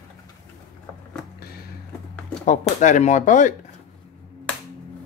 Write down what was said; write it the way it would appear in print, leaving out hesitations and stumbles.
I'll put that in my boat.